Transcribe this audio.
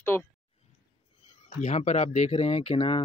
तो यहाँ पर आप देख रहे हैं कि ना।